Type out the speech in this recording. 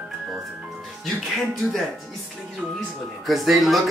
Both of you. You can't do that. It's like you're a weasel. Because they look.